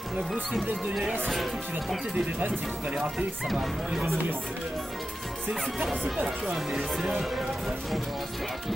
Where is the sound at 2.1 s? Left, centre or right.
Right.